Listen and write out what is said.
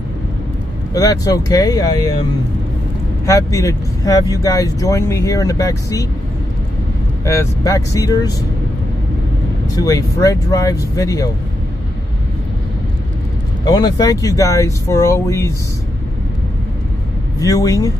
But that's okay. I am happy to have you guys join me here in the back seat as backseaters to a Fred Drives video. I want to thank you guys for always viewing.